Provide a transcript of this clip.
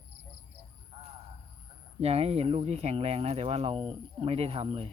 อยากให้เห็นลูกที่แข็งแรงนะ แต่ว่าเราไม่ได้ทำเลย